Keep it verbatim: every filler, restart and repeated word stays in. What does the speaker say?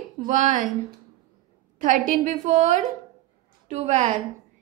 One. Thirteen before twelve.